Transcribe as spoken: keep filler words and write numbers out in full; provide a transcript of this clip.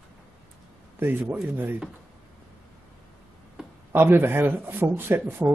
These are what you need. I've never had a full set before.